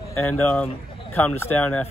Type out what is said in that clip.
And calmed us down after.